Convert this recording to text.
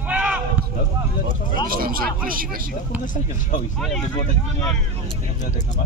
Ja myślałem, że puści, wiesz? Kurde, ostatnio wziął, nie? Jakby było tak, nie, na przykład jak na.